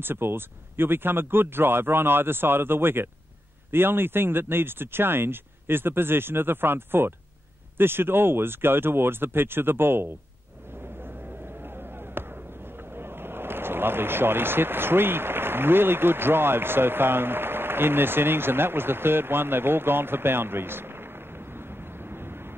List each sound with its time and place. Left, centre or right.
0.0 s speech: right
11.6 s a sound: right
12.9 s speech: right